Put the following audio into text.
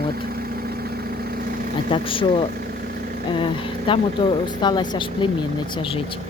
От. А так що там ото осталася ж племінниця жити.